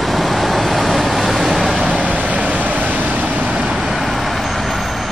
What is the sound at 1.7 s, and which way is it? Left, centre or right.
Vehicle, right.